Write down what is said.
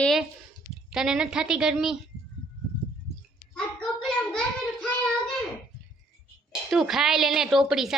તને નથી થતી ગરમી? તું ખાઈ લેને ટોપડી.